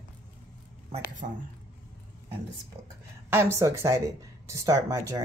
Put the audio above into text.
Microphone and this book. I'm so excited to start my journey.